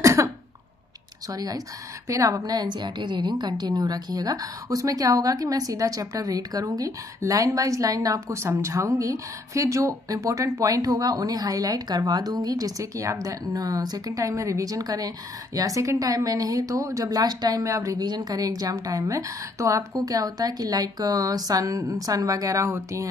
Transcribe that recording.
Sorry guys, फिर आप अपना NCERT reading continue रखिएगा। उसमें क्या होगा कि मैं सीधा चैप्टर रीड करूंगी, line wise line आपको समझाऊंगी, फिर जो इंपॉर्टेंट पॉइंट होगा उन्हें हाईलाइट करवा दूंगी, जिससे कि आप सेकंड टाइम में रिवीजन करें, या सेकंड टाइम में नहीं तो जब लास्ट टाइम में आप रिवीजन करें एग्जाम टाइम में, तो आपको क्या होता है कि लाइक सन वगैरह होती हैं।